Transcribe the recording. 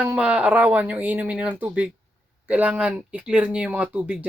Maarawan yung iinumin nilang tubig, kailangan i-clear niyo yung mga tubig.